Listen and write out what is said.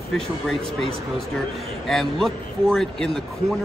Official Great Space Coaster, and look for it in the corner.